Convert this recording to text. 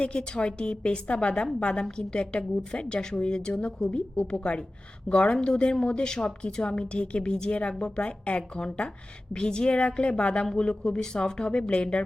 থেকে 6টি পেস্তা বাদাম। বাদাম কিন্তু একটা গুড ফ্যাট, যা শরীরের জন্য খুবই উপকারী। গরম দুধের মধ্যে সব কিছু আমি ঢেকে ভিজিয়ে রাখবো প্রায় 1 ঘন্টা। ভিজিয়ে রাখলে বাদামগুলো খুবই সফট হবে। ব্লেন্ডার।